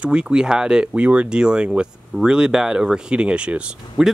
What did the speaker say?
Week we had it, we were dealing with really bad overheating issues. We did